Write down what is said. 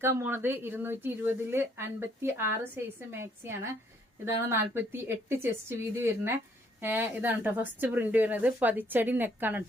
പോണത് 220-ല് 56 സൈസ് മാക്സിയാണ്. ഇതാണ് 48 ചെസ്റ്റ് വീതി വരുന്നത്. ഇതാണ് കേട്ടോ ഫസ്റ്റ് പ്രിന്റ് വരുന്നത്. പതിച്ചടി നെക്കാണ്.